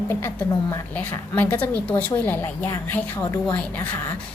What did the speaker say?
เป็นอัตโนมัติเลยค่ะ มันก็จะมีตัวช่วยหลาย ๆ อย่างให้เขาด้วยนะคะ